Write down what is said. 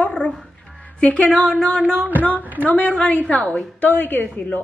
Forro. Si es que no me he organizado hoy, todo hay que decirlo.